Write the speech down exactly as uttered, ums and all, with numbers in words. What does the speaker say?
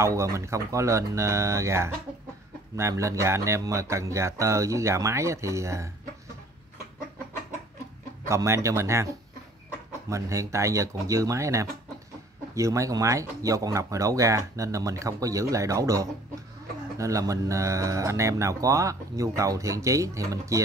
Lâu rồi mình không có lên gà. Hôm nay mình lên gà, anh em cần gà tơ với gà mái thì comment cho mình ha. Mình hiện tại giờ còn dư máy anh em, dư mấy con máy do con nọc này đổ ra nên là mình không có giữ lại đổ được, nên là mình anh em nào có nhu cầu thiện chí thì mình chia.